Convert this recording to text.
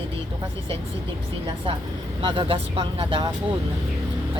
Dito kasi sensitive sila sa magagaspang na dahon.